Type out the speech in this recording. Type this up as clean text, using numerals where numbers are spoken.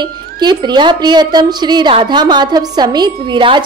कि प्रिया प्रियतम श्री राधा माधव समीप विराज।